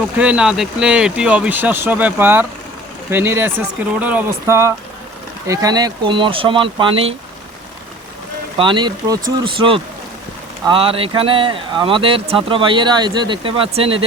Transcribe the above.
চোখে না দেখলে এটি অবিশ্বাস্য ব্যাপার। ফেনীর এসএসকে রোডের অবস্থা, এখানে কোমর সমান পানি, পানির প্রচুর স্রোত। আর এখানে আমাদের ছাত্র ভাইয়েরা এই যে দেখতে পাচ্ছেন, এদের।